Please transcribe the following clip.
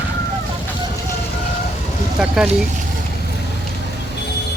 தக்காளி.